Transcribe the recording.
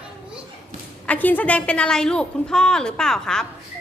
อาคินแสดงเป็นอะไรลูกคุณพ่อหรือเปล่าครับ?